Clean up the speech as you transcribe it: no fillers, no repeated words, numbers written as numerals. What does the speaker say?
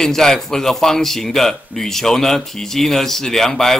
现在这个方形的铝球呢，体积呢是两百。